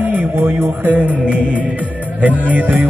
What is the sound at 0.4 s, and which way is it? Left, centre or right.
Music, right.